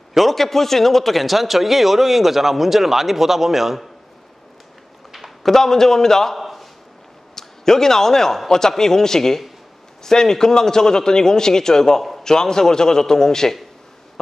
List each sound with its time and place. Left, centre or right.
0.2 s a man's voice: centre
5.4 s a man's voice: centre
6.3 s a sound: centre
7.3 s a man's voice: centre